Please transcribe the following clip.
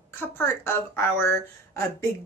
Cut part of our big